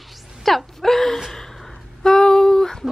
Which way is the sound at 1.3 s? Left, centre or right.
Centre.